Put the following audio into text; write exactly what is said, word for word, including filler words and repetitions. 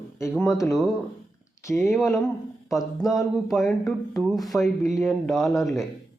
ఎగుమతులు కేవలం పద్నాలుగు point two five billion డాలర్లే.